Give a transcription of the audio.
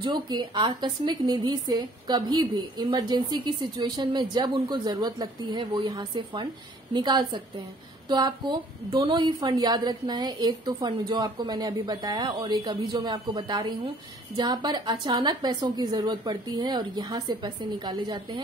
जो कि आकस्मिक निधि से कभी भी इमरजेंसी की सिचुएशन में जब उनको जरूरत लगती है वो यहाँ से फंड निकाल सकते हैं। तो आपको दोनों ही फंड याद रखना है, एक तो फंड जो आपको मैंने अभी बताया और एक अभी जो मैं आपको बता रही हूँ जहां पर अचानक पैसों की जरूरत पड़ती है और यहाँ से पैसे निकाले जाते हैं।